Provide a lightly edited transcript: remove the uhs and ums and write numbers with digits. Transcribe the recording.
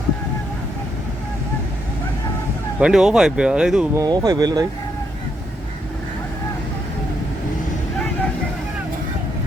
വണ്ടി ഓഫായിപ്പോയി. അതായത് ഓഫായി പോയില്ലടാ.